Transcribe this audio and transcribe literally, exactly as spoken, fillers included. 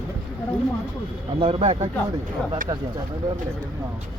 അന്ന് അവർ ബാക്കാക്കിയാൽ മതി.